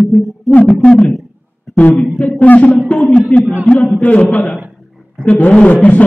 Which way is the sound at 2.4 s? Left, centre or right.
Left.